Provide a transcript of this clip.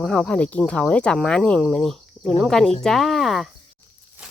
ของเฮาพาได้กินเขาวได้จับมานแห่งมื้อนี้ลุ้นน้ำกันอีกจ้า